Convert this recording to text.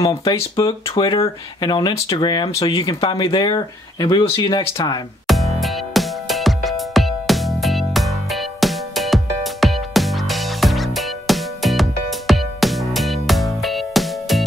I'm on Facebook, Twitter, and on Instagram, so you can find me there, and we will see you next time.